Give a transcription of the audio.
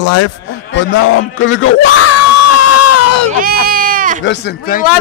Life, but now I'm going to go wild! Yeah! Listen, thank you.